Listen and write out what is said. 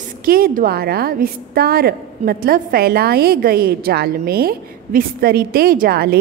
उसके द्वारा विस्तार मतलब फैलाए गए जाल में, विस्तरिते जाले।